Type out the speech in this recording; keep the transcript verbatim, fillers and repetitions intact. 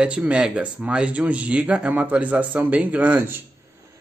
Megas, mais de um giga, é uma atualização bem grande.